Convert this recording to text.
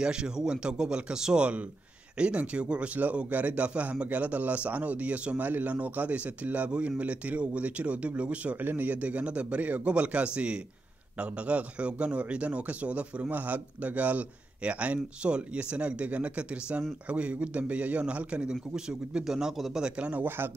Yaashii huwanta gobolka Sool, ciidankii ugu cuslaa oo gaaray daafaha magaalada Laascanood iyo Somaliland oo qaadaysa tillaabooyin militari oo wadajir oo dib lagu soo celinaya deegaanada bari ee gobolkaasi. Dhaqdhaqaaq xoogan oo ciidan oo ka socda furimaha dagaal ee Cayn, Sool iyo Sanaag deegaano ka tirsan. Xogihii ugu dambeeyay ayaanu halkan idinkugu soo gudbin doonaa. Qodobada kalena waxaa.